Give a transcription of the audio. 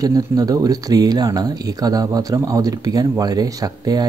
ചെന്നെത്തുന്നത് ഒരു സ്ത്രീയിലാണ്. ഈ കഥാപാത്രം അവതരിപ്പിക്കാൻ വളരെ ശക്തയായ.